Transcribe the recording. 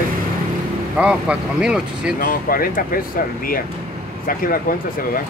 No, 4,800. No, 40 pesos al día. Saque la cuenta, se lo dan.